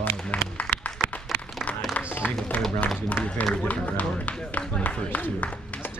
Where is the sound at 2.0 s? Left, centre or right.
Left.